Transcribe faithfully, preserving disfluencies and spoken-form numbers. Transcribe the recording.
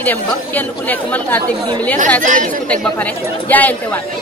Dem ba kenn ku nekk mën ngaa teg dix mille, yenn saa yi nga gis ku teg ba pare jaayante waat.